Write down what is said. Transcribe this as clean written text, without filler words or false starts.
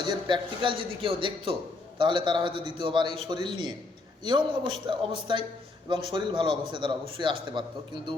হজের প্র্যাকটিক্যাল যদি কেউ দেখতো তাহলে তারা হয়তো দ্বিতীয়বার এই শরীর নিয়ে ইয়ং অবস্থায় এবং শরীর ভালো অবস্থায় তারা অবশ্যই আসতে পারতো। কিন্তু।